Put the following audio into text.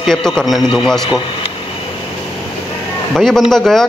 Escape तो करने नहीं दूंगा इसको। भाई ये बंदा गया।